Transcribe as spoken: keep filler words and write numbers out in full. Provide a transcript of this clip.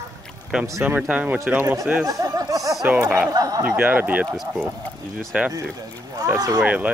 Come summertime, which it almost is, so hot. You gotta be at this pool. You just have to. That's the way of life.